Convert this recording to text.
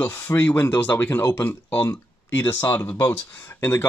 Got three windows that we can open on either side of the boat. In the